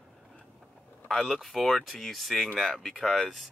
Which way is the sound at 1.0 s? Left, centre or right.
Centre.